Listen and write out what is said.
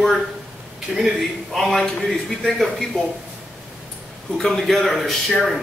Word community, online communities, we think of people who come together and they're sharing.